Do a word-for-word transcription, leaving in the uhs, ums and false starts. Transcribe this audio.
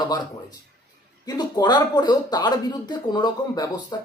বারবার করেছে, কিন্তু করার পরেও তার বিরুদ্ধে কোনো রকম ব্যবস্থা।